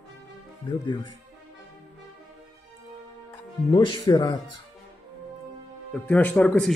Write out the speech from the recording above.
Meu Deus. Nosferatu. Eu tenho uma história com esses